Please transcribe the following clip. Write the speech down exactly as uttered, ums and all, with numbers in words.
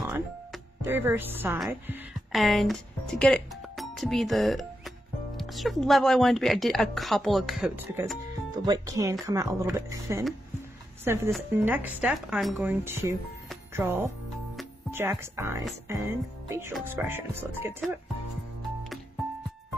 On the reverse side, and to get it to be the sort of level I wanted to be, I did a couple of coats because the white can come out a little bit thin. So then for this next step, I'm going to draw Jack's eyes and facial expression. So let's get to it.